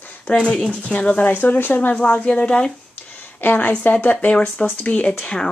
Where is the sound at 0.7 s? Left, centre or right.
Left.